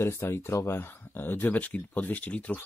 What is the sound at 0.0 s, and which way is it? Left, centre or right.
Speech, left.